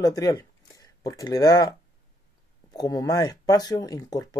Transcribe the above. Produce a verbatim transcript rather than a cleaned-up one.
Atrial, porque le da como más espacio incorporar.